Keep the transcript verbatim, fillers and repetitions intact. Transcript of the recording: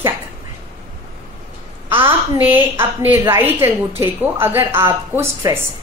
क्या करना है? आपने अपने राइट अंगूठे को, अगर आपको स्ट्रेस है।